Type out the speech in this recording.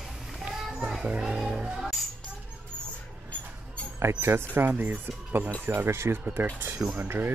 Leather. I just found these Balenciaga shoes, but they're 200.